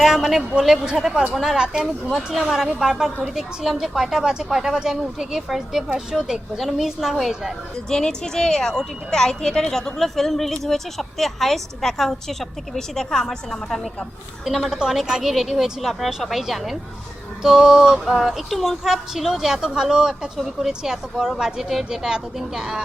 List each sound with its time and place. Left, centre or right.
0.0 s speech: centre
1.5 s speech: centre
2.0 s speech: centre
7.9 s a woman's voice: centre
14.7 s speech: centre
18.5 s speech: centre